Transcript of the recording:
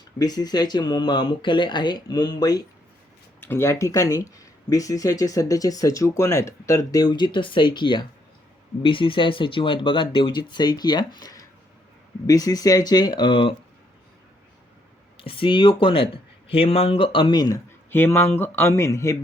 BCCIचे मुख्यालय आहे मुंबई या ठिकाणी. BCCIचे सध्याचे सचिव कोण आहेत? तर देवजित सैकिया. BCCI सचिव आहेत बघा देवजित सैकिया. BCCIचे CEO कोण आहेत? हेमांग अमीन. हेमांग अमीन हे.